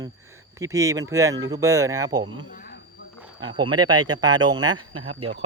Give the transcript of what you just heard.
พี่ๆเพื่อนๆยูทูบเบอร์นะครับผม ผมไม่ได้ไปจำปาดงนะครับ เดี๋ยว